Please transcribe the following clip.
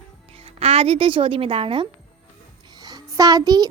ആദ്യത്തെ ചോദ്യം ഇതാണ്. സതി